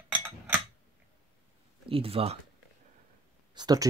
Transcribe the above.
I 2.